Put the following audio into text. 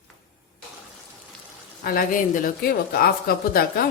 అలాగే ఇందులోకి ఒక హాఫ్ కప్పు దాకా